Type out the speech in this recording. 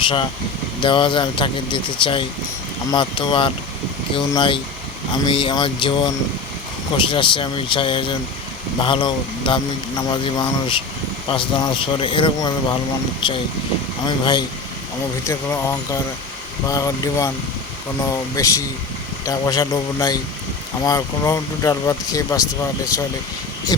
দেওয়া যায় আমি তাকে দিতে চাই। আমার তো আর কেউ নাই, আমি আমার জীবন খুব কষ্টে যাচ্ছে। আমি চাই একজন ভালো ধার্মিক নামাজি মানুষ, পাঁচ নামাজ পড়ে এরকম একজন ভালো মানুষ চাই আমি ভাই। আমার ভিতরে কোনো অহংকার বা ডিমান্ড, কোনো বেশি টাকা পয়সার লোভ নাই। আমার কোনো একটু ডাল ভাত খেয়ে বাঁচতে পারলে চলে। এই।